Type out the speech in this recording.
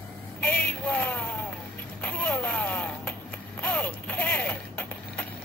ʻEiwa! Kuala! Okay!